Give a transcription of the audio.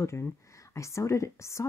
I sought